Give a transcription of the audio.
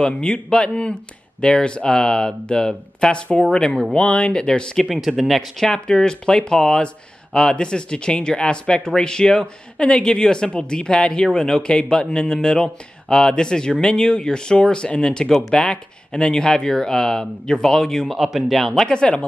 A mute button. There's the fast forward and rewind. There's skipping to the next chapters, play pause. This is to change your aspect ratio. And they give you a simple D-pad here with an OK button in the middle. This is your menu, your source, and then to go back, and then you have your volume up and down. Like I said, I'm a